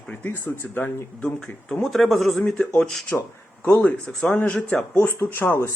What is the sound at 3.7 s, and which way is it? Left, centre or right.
Speech, left.